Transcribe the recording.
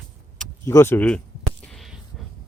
이것을.